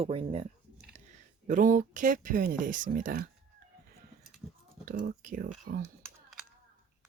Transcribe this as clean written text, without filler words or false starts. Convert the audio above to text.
있는 이렇게 표현이 되어 있습니다. 또 끼우고.